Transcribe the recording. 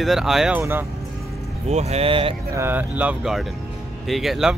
इधर आया हूँ ना, वो है लव गार्डन, ठीक है। लव।